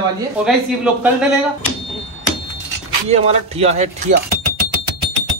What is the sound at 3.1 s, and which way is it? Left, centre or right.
A man's voice, centre.